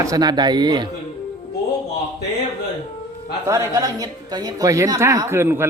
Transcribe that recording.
ษณะใด ขึ้นโอ้หมอกเต็มเลย ตอนนี้กำลังเฮ็ดก็เฮ็ด ก็เห็นทางขึ้นข้อย